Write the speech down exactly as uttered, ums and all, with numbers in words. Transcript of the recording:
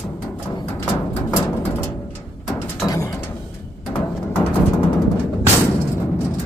Come on.